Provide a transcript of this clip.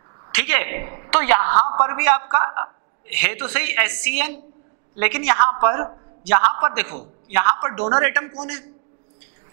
ठीक है, तो यहां पर भी आपका है तो सही SCN, लेकिन यहां पर देखो, यहां पर डोनर एटम कौन है?